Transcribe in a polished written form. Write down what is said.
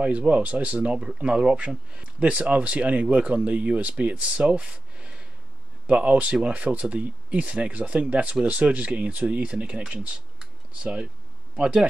As well. So this is another option. This obviously only work on the USB itself, but I also want to filter the Ethernet because I think that's where the surge is getting into the Ethernet connections. So I did.